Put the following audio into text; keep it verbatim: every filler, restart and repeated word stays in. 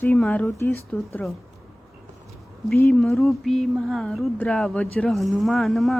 श्री मारुती स्तोत्र. भीमरूपी महारुद्रा वज्र हनुमान.